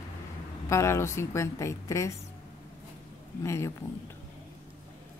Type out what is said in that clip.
Para los 53, medio punto.